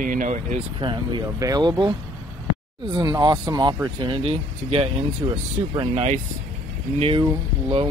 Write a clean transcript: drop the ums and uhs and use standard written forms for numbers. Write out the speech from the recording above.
You know it is currently available. This is an awesome opportunity to get into a super nice, new, low